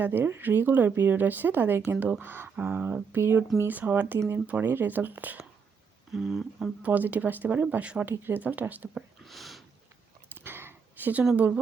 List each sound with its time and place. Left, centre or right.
0.0 s speech: right
6.1 s speech: centre
6.8 s speech: right
9.2 s a sound: centre
10.3 s a sound: right
11.3 s speech: centre